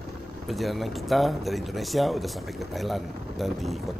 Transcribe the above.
Perjalanan kita dari Indonesia udah sampai ke Thailand dan di kota.